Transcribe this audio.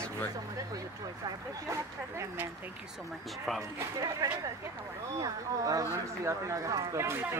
So much for the toys. I appreciate it. Young man, thank you so much. No problem. Yeah. Let me see. I think I got some stuff in the